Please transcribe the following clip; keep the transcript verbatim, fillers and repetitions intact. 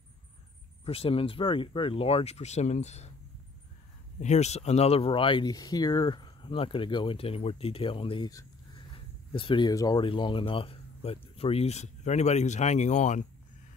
Persimmons, very, very large persimmons. Here's another variety here. I'm not gonna go into any more detail on these. This video is already long enough, but for use, for anybody who's hanging on,